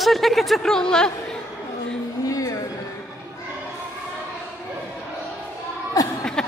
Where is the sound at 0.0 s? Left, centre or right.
Centre.